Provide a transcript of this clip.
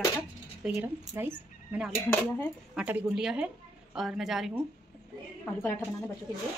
तो ये रहा गाइस, मैंने आलू भून लिया है, आटा भी गूंद लिया है और मैं जा रही हूँ आलू पराठा बनाने बच्चों के लिए।